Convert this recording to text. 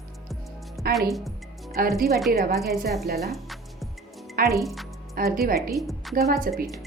आणि अर्धी वाटी रवा घ्यायचा आहे आपल्याला आणि अर्धी वाटी गव्हाचं पीठ.